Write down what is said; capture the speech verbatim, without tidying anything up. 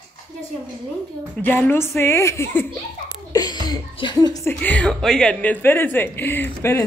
Yo siempre limpio. Ya lo sé. Ya lo sé. Oigan, espérense. Espérense.